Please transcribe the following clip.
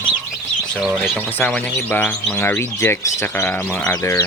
So, itong kasama niyang iba, mga rejects, tsaka mga other.